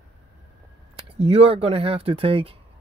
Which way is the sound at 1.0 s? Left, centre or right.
Right.